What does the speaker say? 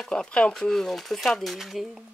Quoi. Après, on peut faire des